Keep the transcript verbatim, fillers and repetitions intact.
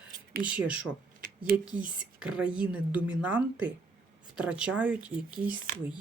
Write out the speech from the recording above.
І ще що, якісь країни-домінанти втрачають якісь свої.